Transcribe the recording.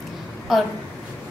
On.